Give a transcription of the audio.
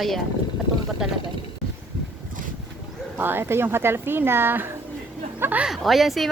Ayan, patumba talaga. Oh, ito yung Hotel Fina. Oh, ayan si